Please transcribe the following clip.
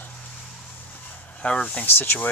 How everything's situated.